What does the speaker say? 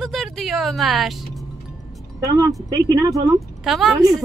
Diyor Ömer. Tamam. Peki ne yapalım? Tamam. Öyle.